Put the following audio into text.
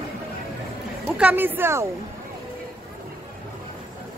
O camisão.